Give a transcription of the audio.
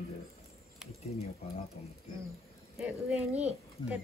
行ってみようかなと思って。で、上に。